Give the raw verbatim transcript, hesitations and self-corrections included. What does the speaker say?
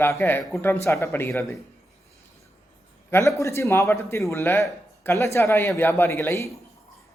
குற்றம் சாட்டப்படுகிறது. கள்ளக்குறிச்சி மாவட்டத்தில் உள்ள கள்ளச்சாராய வியாபாரிகளை.